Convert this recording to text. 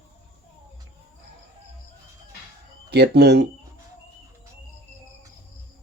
71